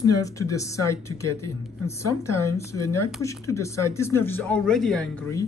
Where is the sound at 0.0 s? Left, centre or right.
Centre.